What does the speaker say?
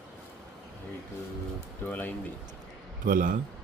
8, 12 అయింది. 12?